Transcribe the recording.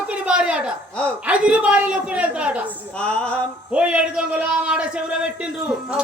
భార్య అట, ఐదుగురు భార్యలు ఒక్కడు వెళ్తాడట. పోయి ఏడు దొంగలు ఆ మాట చెవులో పెట్టిండ్రు.